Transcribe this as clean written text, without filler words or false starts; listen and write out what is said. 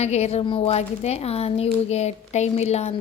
Hair remove ಆಗಿದೆ. ನೀವಿಗೆ time ಇಲ್ಲ.